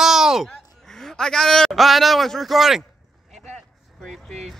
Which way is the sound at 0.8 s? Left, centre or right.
Centre.